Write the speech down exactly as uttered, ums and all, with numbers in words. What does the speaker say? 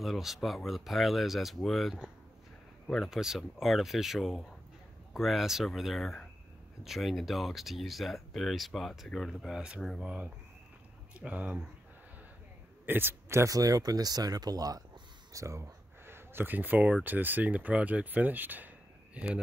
Little spot where the pile is, that's wood. We're gonna put some artificial grass over there and train the dogs to use that very spot to go to the bathroom on. Um, it's definitely opened this site up a lot. So looking forward to seeing the project finished. And